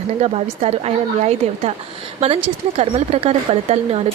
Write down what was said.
చిహ్నంగా భావిస్తారు. ఆయన న్యాయదేవత. మనం చేసిన కర్మల ప్రకారం ఫలితాలను.